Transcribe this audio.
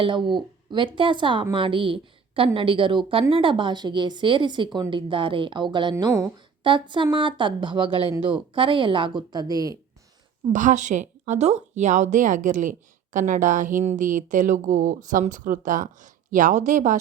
ಕೆಲವು ವ್ಯತ್ಯಾಸ ಮಾಡಿ ಕನ್ನಡಿಗರು ಕನ್ನಡ ಭಾಷೆಗೆ ಸೇರಿಸಿಕೊಂಡಿದ್ದಾರೆ. ಅವುಗಳನ್ನು ತತ್ಸಮ ತದ್ಭವಗಳೆಂದು ಕರೆಯಲಾಗುತ್ತದೆ. ಭಾಷೆ ಅದು ಯಾವುದೇ ಆಗಿರಲಿ, ಕನ್ನಡ, ಹಿಂದಿ, ತೆಲುಗು, ಸಂಸ್ಕೃತ, ಯಾವುದೇ ಭಾಷೆ.